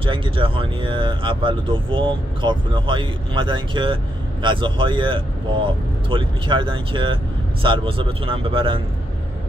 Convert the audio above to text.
جنگ جهانی اول و دوم کارخونه هایی اومدن که غذاهای با تولید می‌کردن که سربازا بتونن ببرن.